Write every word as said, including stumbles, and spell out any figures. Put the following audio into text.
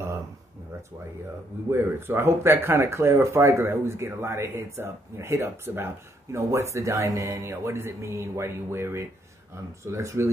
Um, you know, that's why uh, we wear it. So I hope that kind of clarified, because I always get a lot of hits up, you know, hit ups about, you know, what's the diamond, you know, what does it mean, why do you wear it? Um, so that's really